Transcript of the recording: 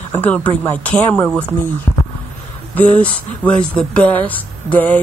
I'm gonna bring my camera with me. This was the best day.